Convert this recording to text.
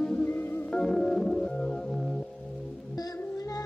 (no speech)